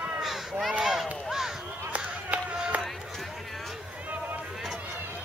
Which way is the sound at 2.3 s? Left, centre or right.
Right.